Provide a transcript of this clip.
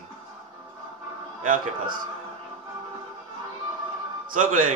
Ja, okay, passt. So, Kollegen.